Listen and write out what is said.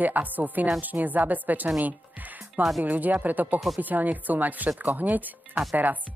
A sú finančne zabezpečení. Mladí ľudia preto pochopiteľne chcú mať všetko hneď a teraz.